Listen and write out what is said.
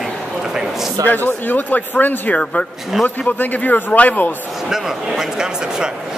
The finals. You guys, you look like friends here, but most people think of you as rivals. No, when it comes to track.